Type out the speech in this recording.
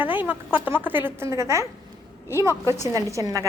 కదా ఈ మొక్క కొత్త మొక్క తెలుస్తుంది కదా, ఈ మొక్క వచ్చిందండి చిన్నగా.